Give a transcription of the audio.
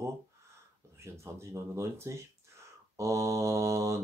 Also 24,99. Und